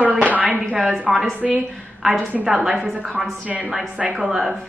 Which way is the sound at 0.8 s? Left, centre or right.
Right.